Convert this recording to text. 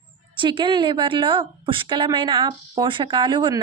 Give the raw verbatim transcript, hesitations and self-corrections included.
Chicken లివర్లో పుష్కలమైన పోషకాలు ఉన్నాయి.